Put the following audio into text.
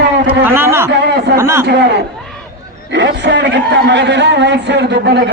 అన్నా, అన్నా, అన్నా. లెఫ్ట్ సైడ్ గిత్త మగధీర, రైట్ సైడ్ దుబ్బల.